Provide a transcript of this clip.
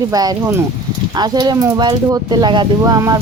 বাইর হনু। আসলে মোবাইল ধরতে লাগা দিব আমার।